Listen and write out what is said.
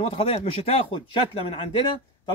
المناطق الخضراء مش هتاخد شتله من عندنا.